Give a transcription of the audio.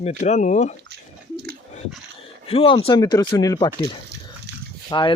मित्रांनो, ह्यो आमचा मित्र सुनील पाटील.